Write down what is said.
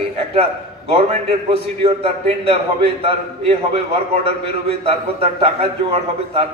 একটা গভর্নমেন্টের প্রসিডিওর, তার টেন্ডার হবে, তার এ হবে, ওয়ার্ক অর্ডার বেরোবে, তারপর তার টাকার জোগাড় হবে, তারপর।